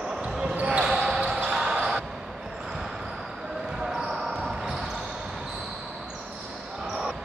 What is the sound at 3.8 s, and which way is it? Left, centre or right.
Basketball bounce, centre.